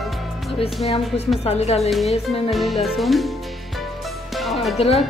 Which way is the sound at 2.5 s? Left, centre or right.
Centre.